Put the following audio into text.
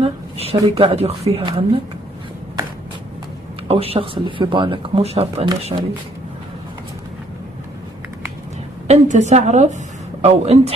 الشريك قاعد يخفيها عنك، أو الشخص اللي في بالك، مو شرط إنه شريك. أنت تعرف أو أنت.